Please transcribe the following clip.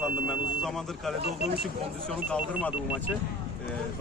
Ben uzun zamandır kalede olduğum için kondisyonum kaldırmadı bu maçı.